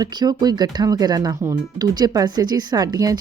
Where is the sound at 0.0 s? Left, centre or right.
Centre.